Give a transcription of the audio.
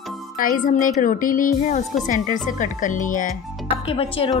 Guys, हमने एक रोटी ली है, उसको सेंटर से कट कर लिया है। आपके बच्चे रोटी।